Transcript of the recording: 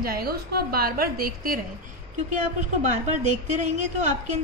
जाएगा, उसको आप बार बार देखते रहें, क्योंकि आप उसको बार बार देखते रहेंगे तो आपके।